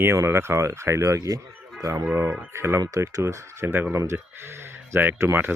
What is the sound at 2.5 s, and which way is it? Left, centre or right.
Speech, right.